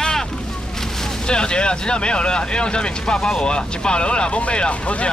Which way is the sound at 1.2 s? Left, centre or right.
Left.